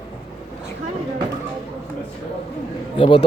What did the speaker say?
Ya.